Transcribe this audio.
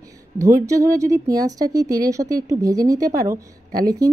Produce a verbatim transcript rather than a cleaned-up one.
ধৈর্য ধরে যদি পেঁয়াজটাকে তেলের সাথে একটু ভেজে নিতে পারো তাহলে কিন্তু।